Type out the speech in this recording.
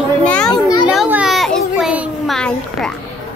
Now Noah is playing Minecraft.